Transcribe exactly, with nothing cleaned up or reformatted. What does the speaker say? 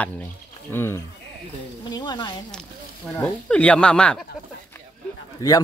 นี่อืม มันนี้หัวหน่อยท่าน โอ้ยเหลี่ยมมากมาก เหลี่ยม